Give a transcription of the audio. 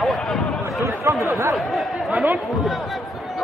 Manon.